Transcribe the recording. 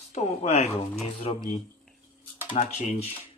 Stołowego, nie zrobi nacięć.